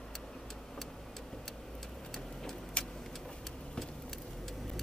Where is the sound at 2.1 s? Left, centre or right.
Centre.